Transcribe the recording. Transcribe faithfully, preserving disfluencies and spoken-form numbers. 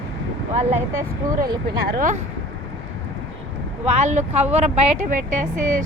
వాళ్ళైతే టూర్ వెళ్ళిపోయినారు. వాళ్ళు కవర్ బయట పెట్టేసి.